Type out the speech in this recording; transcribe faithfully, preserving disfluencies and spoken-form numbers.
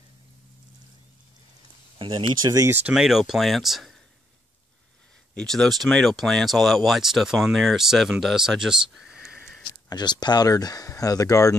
And then each of these tomato plants, each of those tomato plants, all that white stuff on there is Sevin dust. I just, I just powdered uh, the garden.